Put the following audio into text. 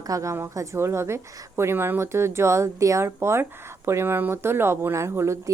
গামাখা ঝোল হবে। পরিমাণ মতো জল দেওয়ার পর পরিমাণ মতো লবণ আর হলুদ।